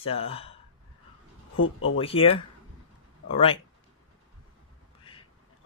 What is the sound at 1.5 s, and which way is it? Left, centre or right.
Speech, left.